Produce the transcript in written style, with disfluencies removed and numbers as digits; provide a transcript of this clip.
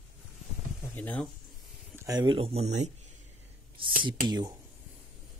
Okay, now I will open my CPU.